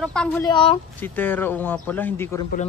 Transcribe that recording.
Meron pang huli oh. Si Tera, o nga pala, hindi ko rin pala.